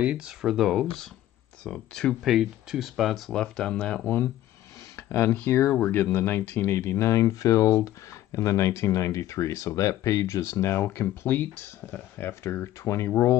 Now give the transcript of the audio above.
For those. So two spots left on that one. On here, we're getting the 1989 filled and the 1993. So that page is now complete after 20 rolls.